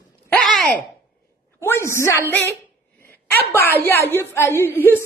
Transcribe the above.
Hey! Mo yale. Ɛba ayɛ ayi.